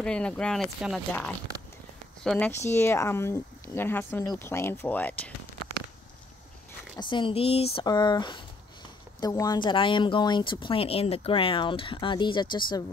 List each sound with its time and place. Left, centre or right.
0.0 s speech: centre
7.0 s speech: centre